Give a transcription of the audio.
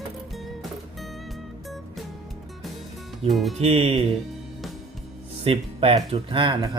อยู่ที่ 18.5 นะครั